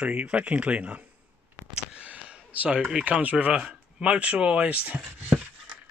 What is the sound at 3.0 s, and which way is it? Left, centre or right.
Speech, right.